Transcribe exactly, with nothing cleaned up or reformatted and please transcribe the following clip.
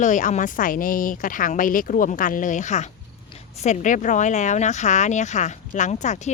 เลยเอามาใส่ในกระถางใบเล็กรวมกันเลยค่ะ เสร็จเรียบร้อยแล้วนะคะเนี่ยค่ะ หลังจากที่